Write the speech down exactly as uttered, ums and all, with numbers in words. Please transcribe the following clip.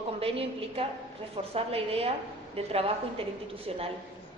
Convenio implica reforzar la idea del trabajo interinstitucional.